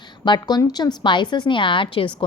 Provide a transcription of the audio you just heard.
But కొంచెం స్పైసెస్ని add చేసుకొని.